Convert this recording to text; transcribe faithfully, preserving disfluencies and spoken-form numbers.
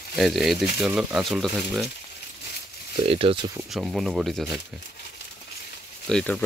এই যে এদিক দিয়ে হলো আঁচলটা থাকবে। তো এটা হচ্ছে সম্পূর্ণ বডিতে থাকবে। তো এটার।